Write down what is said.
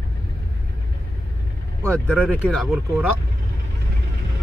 وهاد الدراري كيلعبوا الكره.